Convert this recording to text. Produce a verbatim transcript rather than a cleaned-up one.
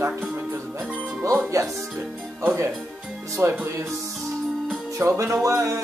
Doctor Kaminko's inventions. You will? Yes. Good. Okay. This way, please. Chobin away!